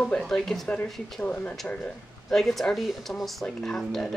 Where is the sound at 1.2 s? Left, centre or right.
Centre.